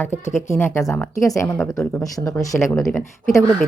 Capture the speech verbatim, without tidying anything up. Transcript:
Market থেকে কিনে একটা জামা, ঠিক আছে, এমনভাবে তৈরি করবেন, সুন্দর করে সেলাইগুলো দিবেন, ফিতাগুলো।